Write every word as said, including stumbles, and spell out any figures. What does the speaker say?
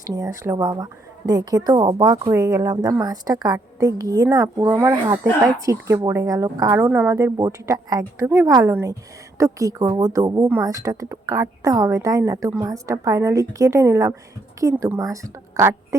নিয়ে আসলো বাবা। দেখে তো অবাক হয়ে গেলাম। তা মাছটা কাটতে গিয়ে না পুরো আমার হাতে পায়ে ছিটকে পড়ে গেল, কারণ আমাদের বটিটা একদমই ভালো নেই। তো কী করবো, তবুও মাছটা তো একটু কাটতে হবে, তাই না? তো মাছটা ফাইনালি কেটে নিলাম, কিন্তু মাছটা কাটতে।